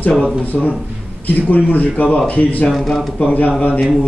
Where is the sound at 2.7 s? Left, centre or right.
Centre.